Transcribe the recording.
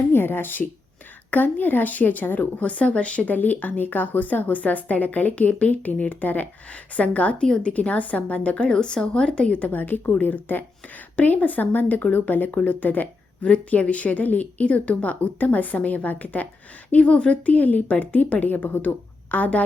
ಕನ್ಯಾ ರಾಶಿ. ಕನ್ಯಾ ರಾಶಿಯ ಜನರು ಹೊಸ ವರ್ಷದಲ್ಲಿ ಅನೇಕ ಹೊಸ ಹೊಸ ಸ್ಥಳಗಳಿಗೆ ಭೇಟಿ ನೀಡ್ತಾರೆ. ಸಂಗಾತಿಯೊಂದಿಗಿನ ಸಂಬಂಧಗಳು ಸೌಹಾರ್ದಯುತವಾಗಿ ಕೂಡಿರುತ್ತೆ. ಪ್ರೇಮ ಸಂಬಂಧಗಳು ಬಲಗೊಳ್ಳುತ್ತದೆ. ವೃತ್ತಿಯ ವಿಷಯದಲ್ಲಿ ಇದು ತುಂಬ ಉತ್ತಮ ಸಮಯವಾಗಿದೆ. ನೀವು ವೃತ್ತಿಯಲ್ಲಿ ಬಡ್ತಿ ಪಡೆಯಬಹುದು. ಆದಾಯ.